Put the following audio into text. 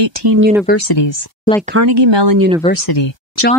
18 universities, like Carnegie Mellon University, John